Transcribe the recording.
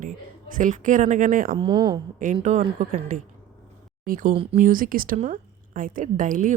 Self care అనగానే అమ్మో ఏంటో అనుకోకండి. మీకు మ్యూజిక్ ఇష్టమా? అయితే డైలీ.